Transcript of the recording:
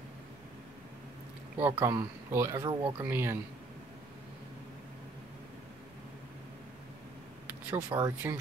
Welcome. Will it ever welcome me in? So far, it seems